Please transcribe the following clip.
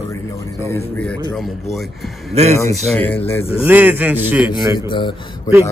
Already know what it is, Red Drummer Boy. Legend shit. Legend shit, nigga. Big.